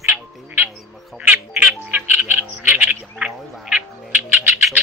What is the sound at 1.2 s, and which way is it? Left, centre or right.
Frog, right.